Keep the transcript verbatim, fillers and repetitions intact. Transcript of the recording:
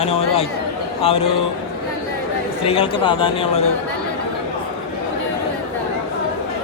ഒരു ആ ഒരു സ്ത്രീകൾക്ക് പ്രാധാന്യമുള്ളൊരു.